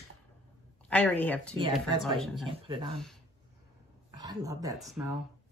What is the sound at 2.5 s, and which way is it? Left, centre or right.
Speech, centre.